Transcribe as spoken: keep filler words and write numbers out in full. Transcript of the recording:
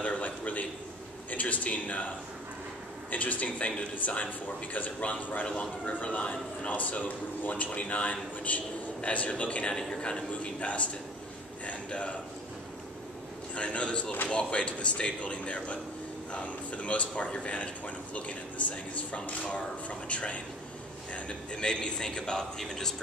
Like really interesting, uh, interesting thing to design for, because it runs right along the river line and also Route one twenty-nine, which as you're looking at it, you're kind of moving past it. And, uh, and I know there's a little walkway to the state building there, but um, for the most part, your vantage point of looking at this thing is from a car or from a train. And it, it made me think about even just